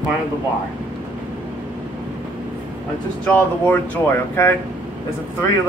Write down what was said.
Find the Y. I just draw the word joy, okay? It's a three.